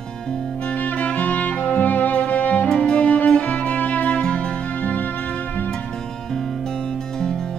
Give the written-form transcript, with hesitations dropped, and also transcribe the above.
(no speech)